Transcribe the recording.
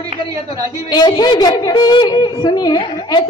ऐसे व्यक्ति, सुनिए, ऐसे।